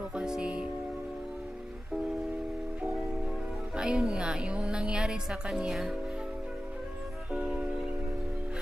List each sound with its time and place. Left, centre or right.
0.1 s music: centre
3.7 s a woman's voice: centre
7.3 s music: centre